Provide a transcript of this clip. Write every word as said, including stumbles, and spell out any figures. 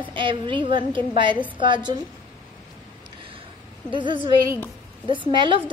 Everyone can buy this kajal. This is very, the smell of